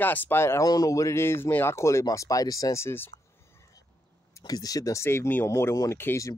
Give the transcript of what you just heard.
Got spider. I don't know what it is, man. I call it my spider senses. Because the shit done saved me on more than one occasion.